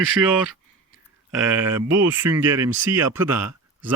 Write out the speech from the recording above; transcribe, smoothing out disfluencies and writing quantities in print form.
Düşüyor. Bu süngerimsi yapı da